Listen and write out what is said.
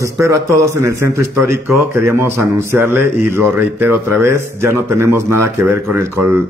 Espero a todos en el centro histórico. Queríamos anunciarle, y lo reitero otra vez, ya no tenemos nada que ver con el